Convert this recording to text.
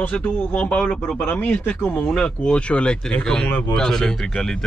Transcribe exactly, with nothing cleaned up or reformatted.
No sé tú, Juan Pablo, pero para mí esta es como una Q ocho eléctrica. Es como una Q ocho eléctrica, literal.